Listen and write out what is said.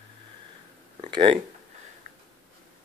Okay.